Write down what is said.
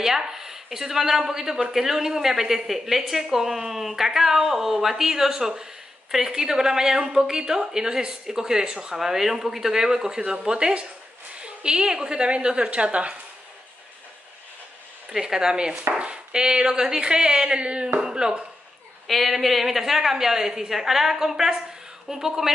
Ya estoy tomándola un poquito porque es lo único que me apetece. Leche con cacao o batidos o fresquito por la mañana un poquito. Y entonces he cogido de soja, va a ver un poquito que bebo, he cogido dos botes. Y he cogido también dos de horchata fresca también. Lo que os dije en el blog, mi alimentación ha cambiado de decir, ahora compras un poco menos.